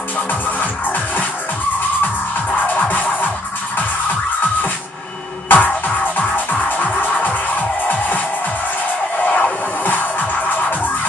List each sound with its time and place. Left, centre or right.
0.3 s music: left
2.5 s music: left
5.5 s music: left
9.2 s music: left